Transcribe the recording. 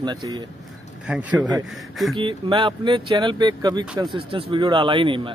चाहिए। Thank you भाई। क्योंकि मैं अपने चैनल पे कभी कंसिस्टेंस वीडियो डाला ही नहीं मैं।